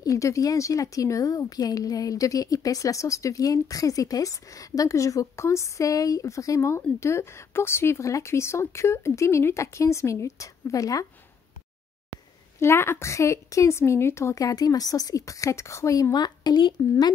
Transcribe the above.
Il devient gélatineux ou bien il devient épaisse, la sauce devient très épaisse. Donc je vous conseille vraiment de poursuivre la cuisson que 10 minutes à 15 minutes. Voilà. Là, après 15 minutes, regardez, ma sauce est prête. Croyez-moi, elle est magnifique.